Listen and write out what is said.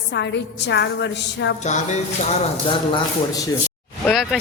4.5 वर्षा. 4,500 लाख वर्ष. बघा.